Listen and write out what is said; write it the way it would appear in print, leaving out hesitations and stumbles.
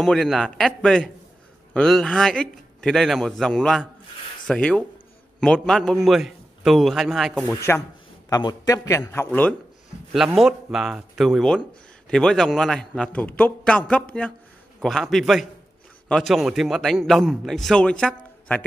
Model là SP2X. Thì đây là một dòng loa sở hữu một bát 40 từ 22 cộng 100 và một tép kèn họng lớn 51 và từ 14. Thì với dòng loa này là thuộc top cao cấp nhé của hãng Peavey. Nó cho một tiếng bass đánh đầm, đánh sâu, đánh chắc.